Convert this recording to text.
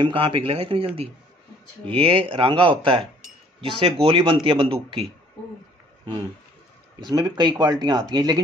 कहाँ पिघलेगा इतनी जल्दी। अच्छा। ये रांगा होता है जिससे गोली बनती है बंदूक की। इसमें भी कई क्वालिटियाँ आती हैं, लेकिन।